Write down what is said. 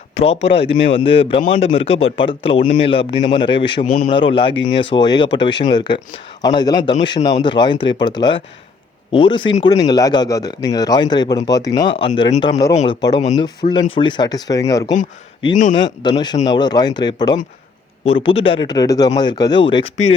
ப்ராப்பராக எதுவுமே வந்து பிரம்மாண்டம் இருக்குது, பட் படத்தில் ஒன்றுமே இல்லை அப்படின்ற மாதிரி நிறைய விஷயம், 3 மணி நேரம் லேகிங்கு, ஸோ ஏகப்பட்ட விஷயங்கள் இருக்குது. ஆனால் இதெல்லாம் தனுஷ் அண்ணா வந்து ராயன் திரைப்படத்தில் ஒரு சீன் கூட நீங்கள் லேக் ஆகாது. நீங்கள் ராயன் திரைப்படம் பார்த்தீங்கன்னா அந்த 2.5 மணி நேரம் உங்களுக்கு படம் வந்து full and fully சாட்டிஸ்ஃபைங்காக இருக்கும். இன்னொன்று, தனுஷ் அண்ணாவோட ராயன் திரைப்படம் ஒரு புது டேரக்டர் எடுக்கிற மாதிரி இருக்காது, ஒரு எக்ஸ்பீரியன்ஸ்.